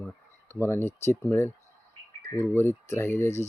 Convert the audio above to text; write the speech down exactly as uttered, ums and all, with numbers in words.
तुम्हाला निश्चित मिळेल. उर्वरित राहिलेले जी.